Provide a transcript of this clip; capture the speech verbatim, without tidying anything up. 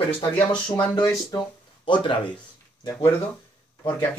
Pero estaríamos sumando esto otra vez, ¿de acuerdo? Porque aquí